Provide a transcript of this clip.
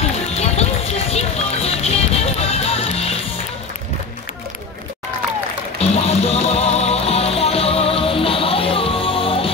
県加須市出身。